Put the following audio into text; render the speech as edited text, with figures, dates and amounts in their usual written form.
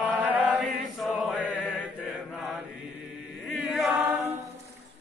Paradiso aeternalia.